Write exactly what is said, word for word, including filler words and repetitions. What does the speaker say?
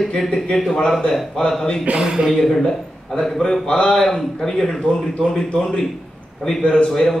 கேட்டு கேட்டு வளர்ந்த பல கவி தமிழ் கவிஞர்கள்ல அதற்கு பிறகு பல ஆயிரம் கவிஞர்கள் தோன்றி தோன்றி தோன்றி கவி பேரரசு வைரமுத்து.